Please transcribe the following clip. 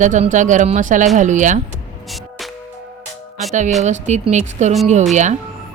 चमचा गरम मसाला घालूया. आता व्यवस्थित मिक्स करून घेऊया.